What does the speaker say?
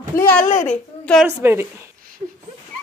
ನೀವು ಅಲ್ಲೇ ರೀ, ತೋರಿಸ್ಬೇಡಿ.